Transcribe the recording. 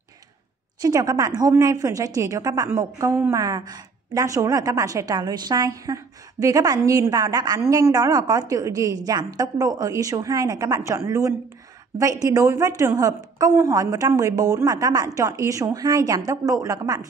Xin chào các bạn, hôm nay Phượng sẽ chỉ cho các bạn một câu mà đa số là các bạn sẽ trả lời sai ha. Vì các bạn nhìn vào đáp án nhanh đó là có chữ gì giảm tốc độ ở ý số 2 này, các bạn chọn luôn. Vậy thì đối với trường hợp câu hỏi 114 mà các bạn chọn ý số 2 giảm tốc độ là các bạn.